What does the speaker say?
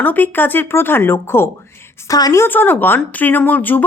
মানবিক কাজের প্রধান লক্ষ্য। স্থানীয় জনগণ, তৃণমূল যুব।